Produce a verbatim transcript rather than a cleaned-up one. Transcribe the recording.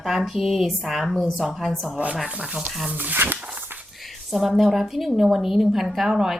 ต้านที่ สามหมื่นสองพันสองร้อย บาทต่อบาททองคำสำหรับแนวรับที่ หนึ่ง ในวันนี้ หนึ่งพันเก้าร้อย